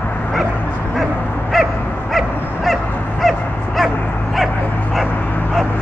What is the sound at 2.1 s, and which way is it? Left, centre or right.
Dog, centre.